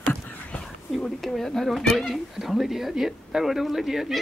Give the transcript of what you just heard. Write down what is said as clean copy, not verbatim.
You want to come out? I don't let you. I don't let you out yet. No, I don't let you out yet.